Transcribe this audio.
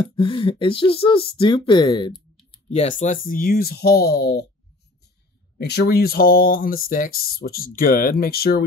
It's just so stupid. Yes, let's use Haul. Make sure we use Haul on the sticks, which is good. Make sure we